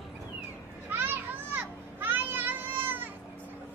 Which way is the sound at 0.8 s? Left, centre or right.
Right.